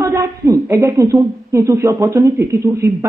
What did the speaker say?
Another thing, ẹ jẹ́ kí n tún fi opportunity kí n tún fi bá.